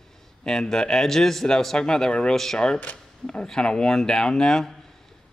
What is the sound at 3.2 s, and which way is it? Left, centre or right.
Speech, left.